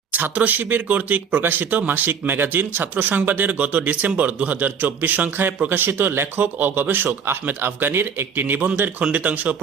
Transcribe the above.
ছাত্র শিবির কর্তৃক প্রকাশিত মাসিক ম্যাগাজিন ছাত্র সংবাদের গত ডিসেম্বর 2024 সংখ্যায় প্রকাশিত লেখক ও গবেষক আহমেদ আফগানির একটি নিবন্ধের খণ্ডিতাংশ।